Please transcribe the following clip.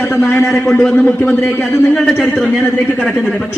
നായനാരെ കൊണ്ടുവന്ന് മുഖ്യമന്ത്രിയാക്കി. അത് നിങ്ങളുടെ ചരിത്രം, ഞാൻ അതിലേക്ക് കടക്കുന്നില്ല. പക്ഷേ.